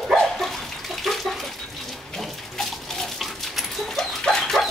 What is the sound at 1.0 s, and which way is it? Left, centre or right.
Bathtub, centre.